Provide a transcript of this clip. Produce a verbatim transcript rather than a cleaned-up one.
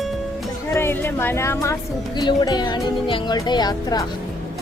ബഹ്റൈനിലെ Manama സൂക്കിലൂടെയാണ് ഇനി ഞങ്ങളുടെ യാത്ര.